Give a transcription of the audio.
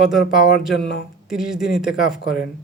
কদর পাওয়ার জন্য 30 দিন ইতিকাফ করেন।